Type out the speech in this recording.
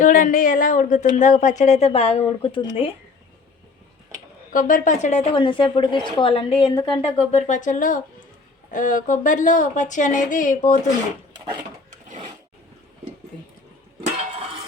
చూడండి ఎలా ఉడుకుతుందో పచ్చడి అయితే బాగా ఉడుకుతుంది. కొబ్బరి పచ్చడి అయితే కొంచెంసేపు ఉడికించుకోవాలండి, ఎందుకంటే కొబ్బరి పచ్చడిలో కొబ్బరిలో పచ్చి అనేది పోతుంది.